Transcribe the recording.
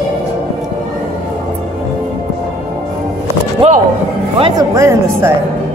Whoa, why is it red on the side?